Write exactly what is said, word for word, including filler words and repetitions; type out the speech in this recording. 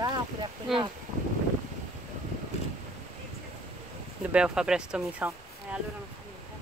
Ah, pure a quell'altra. Mm. Dobbiamo fare presto, mi sa. Eh, allora non fa niente.